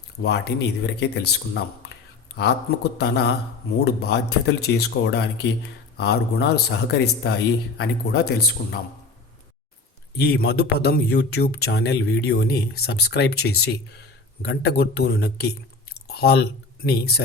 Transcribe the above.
వాటిని ఇదివరకే తెలుసుకున్నాం. ఆత్మకు తన మూడు బాధ్యతలు చేసుకోవడానికి ఆరు గుణాలు సహకరిస్తాయి అని కూడా తెలుసుకున్నాం. ఈ మధుపథం యూట్యూబ్ ఛానల్ వీడియోని సబ్స్క్రైబ్ చేసి గంట గుర్తును నొక్కి ఆల్ని.